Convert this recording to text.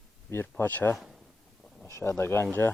Bir paça. Aşağıda ganca.